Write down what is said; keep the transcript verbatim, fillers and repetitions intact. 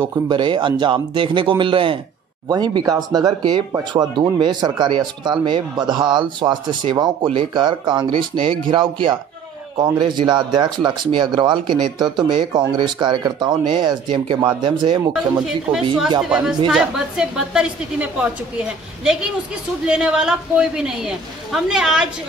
जोखिम भरे अंजाम देखने को मिल रहे हैं। वहीं विकासनगर के पछुआदून में सरकारी अस्पताल में बदहाल स्वास्थ्य सेवाओं को लेकर कांग्रेस ने घेराव किया। कांग्रेस जिला अध्यक्ष लक्ष्मी अग्रवाल के नेतृत्व में कांग्रेस कार्यकर्ताओं ने एसडीएम के माध्यम से मुख्यमंत्री को भी ज्ञापन भेजा। बद से बदतर स्थिति में पहुंच चुकी है, लेकिन उसकी सुध लेने वाला कोई भी नहीं है। हमने आज।